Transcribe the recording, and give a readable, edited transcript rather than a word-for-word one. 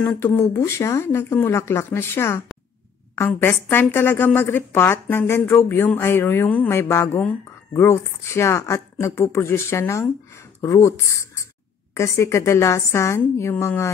Nung tumubo siya, nagmulaklak na siya. Ang best time talaga mag-repot ng Dendrobium ay yung may bagong growth siya at nagpo-produce siya ng roots. Kasi kadalasan, yung mga